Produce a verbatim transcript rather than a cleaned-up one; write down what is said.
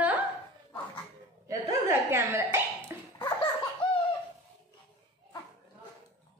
यता क्यामेरा।